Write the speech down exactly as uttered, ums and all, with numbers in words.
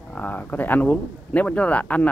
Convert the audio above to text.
à, có thể ăn uống. Nếu mà chúng ta ăn.